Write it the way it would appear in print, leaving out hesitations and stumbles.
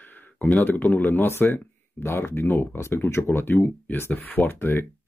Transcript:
Combinate cu tonuri lemnoase, dar, din nou, aspectul ciocolatiu este foarte,